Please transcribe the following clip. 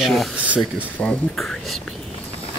Yeah. Sick as fuck. Crispy.